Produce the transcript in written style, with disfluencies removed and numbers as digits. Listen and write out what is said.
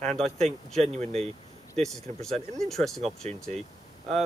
And I think genuinely this is going to present an interesting opportunity.